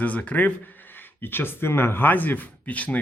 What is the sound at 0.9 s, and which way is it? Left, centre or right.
A man's voice, left.